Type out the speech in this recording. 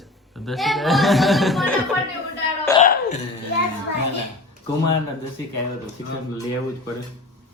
તો દશિકા, કુમારના દશિકા આવ્યો તો શ્રીખંડ લઈ આવવું જ પડે.